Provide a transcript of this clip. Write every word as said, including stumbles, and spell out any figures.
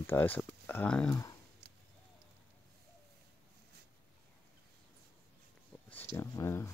Da ist ah, ja. Ja, ja.